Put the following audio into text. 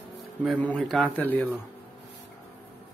Meu irmão Ricardo tá ali, ó.